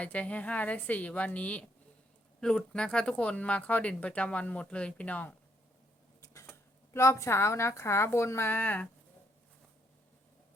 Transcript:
ใจให้5และ4วันนี้ หลุดนะคะ ทุกคนมาเข้าเด่นประจำวันหมดเลยพี่น้อง รอบเช้านะคะบนมา